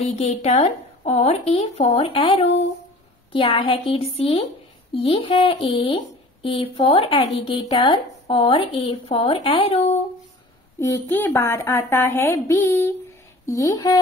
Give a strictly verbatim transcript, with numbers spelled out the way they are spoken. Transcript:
Alligator और A for arrow. क्या है किड्स ये? ये है ए, A for alligator और A for arrow. ए के बाद आता है बी। ये है।